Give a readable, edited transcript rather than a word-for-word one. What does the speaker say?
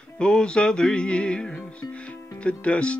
Those other years, the dust.